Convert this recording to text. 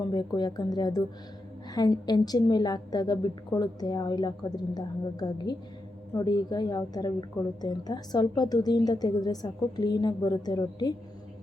ಯಾಕಂದರೆ ಅದು ಹೆಂಚಿನ ಮೇಲೆ ಹಾಕಿದಾಗ ಬಿಟ್ಕೊಳ್ಳುತ್ತೆ ಆಯಿಲ್ ಹಾಕೋದ್ರಿಂದ. ಹಾಗಾಗಿ ನೋಡಿ ಈಗ ಯಾವ ಥರ ಬಿಟ್ಕೊಳ್ಳುತ್ತೆ ಅಂತ. ಸ್ವಲ್ಪ ತುದಿಯಿಂದ ತೆಗೆದ್ರೆ ಸಾಕು, ಕ್ಲೀನಾಗಿ ಬರುತ್ತೆ ರೊಟ್ಟಿ.